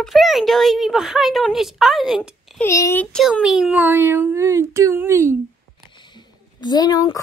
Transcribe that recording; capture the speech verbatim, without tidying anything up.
Preparing to leave me behind on this island. To me, Mario. To me. Then Uncle.